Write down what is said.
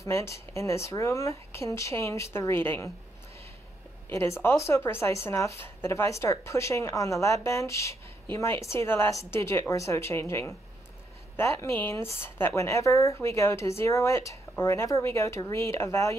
Movement in this room can change the reading. It is also precise enough that if I start pushing on the lab bench, you might see the last digit or so changing. That means that whenever we go to zero it, or whenever we go to read a value,